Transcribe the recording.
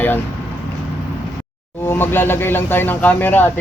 Ayan. So maglalagay lang tayo ng camera at